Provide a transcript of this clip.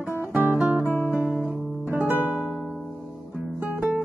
(no speech)